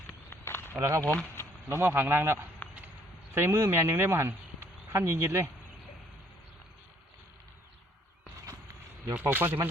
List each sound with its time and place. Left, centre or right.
0.3 s a sound: left
0.8 s speech: right
9.2 s speech: right